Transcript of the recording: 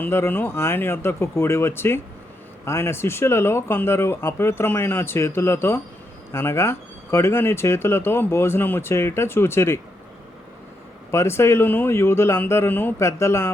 కొందరును ఆయన యొద్దకు కూడివచ్చి ఆయన శిష్యులలో కొందరు అపవిత్రమైన చేతులతో, అనగా కడుగని చేతులతో భోజనము చేయుట చూచిరి. పరిసయ్యులును యూదులందరును పెద్దల